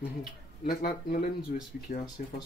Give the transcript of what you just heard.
Nan lè nou di w esplike a, se yon fason.